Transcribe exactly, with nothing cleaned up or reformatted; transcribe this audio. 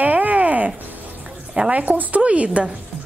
é, ela é construída.